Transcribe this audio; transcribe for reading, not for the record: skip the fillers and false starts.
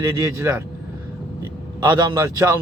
Belediyeciler. Adamlar çal.